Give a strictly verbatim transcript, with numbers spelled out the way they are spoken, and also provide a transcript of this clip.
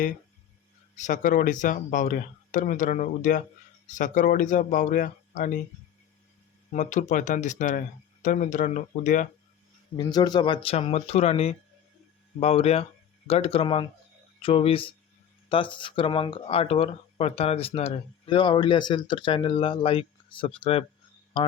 साखरवाडीचा बावऱ्या. तर मित्रांनो, उद्या साखरवाडीचा बावऱ्या आणि मथुर पळताना दिसणार आहे. तर मित्रांनो, उद्या बिंजोडचा बादशाह मथुर आणि बावऱ्या गट क्रमांक चोवीस तास क्रमांक आठवर पळताना दिसणार आहे. व्हिडिओ आवडली असेल तर चॅनलला लाईक, सबस्क्राईब.